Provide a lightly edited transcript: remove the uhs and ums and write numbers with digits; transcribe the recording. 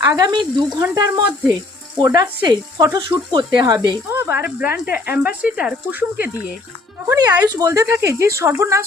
আগামী 2 ঘন্টার মধ্যে প্রোডাক্টসের ফটোশুট করতে হবে, আবার ব্র্যান্ড অ্যাম্বাসিডার কুসুমকে দিয়ে। তখনই আয়ুষ বলতে থাকে যে সর্বনাশ।